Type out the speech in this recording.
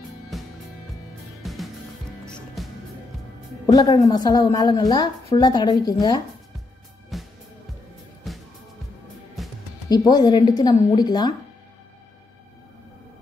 உருளைக்கிழங்கு மசாலாவை மேலே நல்லா ஃபுல்லாக தடவிக்குங்க. இப்போது இது ரெண்டுத்தையும் நம்ம மூடிக்கலாம்.